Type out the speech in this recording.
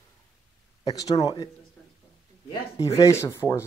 External Yes, evasive forces.